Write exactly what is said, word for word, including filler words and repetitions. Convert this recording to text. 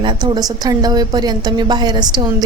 थोडंसं थंड होईपर्यंत मी बाहेरच ठेवून.